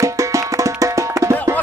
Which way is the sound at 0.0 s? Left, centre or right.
Right.